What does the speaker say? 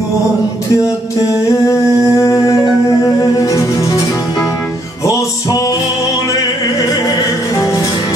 Fronte a te, o sole.